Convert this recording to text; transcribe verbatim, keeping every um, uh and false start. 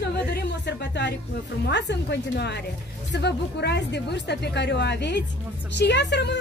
Vă dorim o sărbătoare frumoasă în continuare, să vă bucurați de vârsta pe care o aveți. Mulțumim. Și ea să rămână.